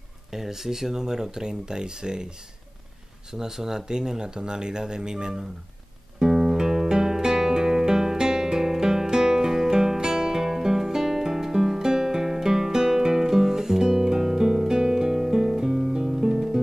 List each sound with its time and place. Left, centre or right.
0.3 s speech: centre
6.1 s music: centre